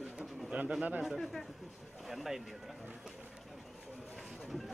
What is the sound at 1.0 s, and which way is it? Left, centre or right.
Speech, centre.